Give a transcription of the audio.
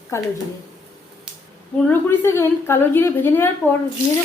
কালো জিরে। 15-20 সেকেন্ড কালো জিরে ভেজে নেওয়ার পর দিয়ে।